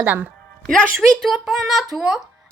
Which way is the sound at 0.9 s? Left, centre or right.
Centre.